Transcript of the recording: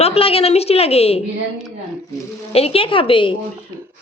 টক লাগে না মিষ্টি লাগে? এ কে খাবে?